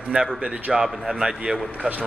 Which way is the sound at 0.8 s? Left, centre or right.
Centre.